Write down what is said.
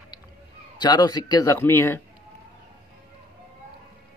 चारों सिक्के ज़ख्मी हैं।